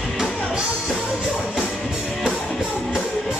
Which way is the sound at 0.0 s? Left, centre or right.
Centre.